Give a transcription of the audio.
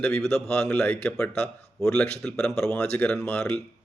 വിവിധ ഭാഗങ്ങളിൽ അയക്കപ്പെട്ട 1 ലക്ഷത്തിൽ പരം പ്രവാചകന്മാരിൽ.